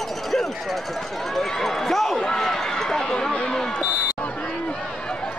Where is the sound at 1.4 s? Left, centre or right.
Centre.